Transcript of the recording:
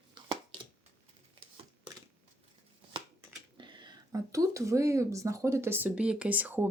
А тут ви знаходите собі якесь хобі.